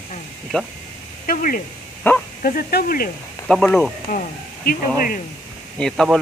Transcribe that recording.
이거? W. 어? 그래서 W. W. 어, W. 이 W.